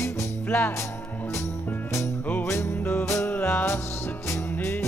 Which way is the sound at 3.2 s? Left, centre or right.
Left.